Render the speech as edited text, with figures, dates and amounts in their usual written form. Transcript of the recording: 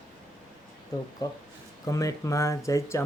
તો કમેન્ટમાં જય.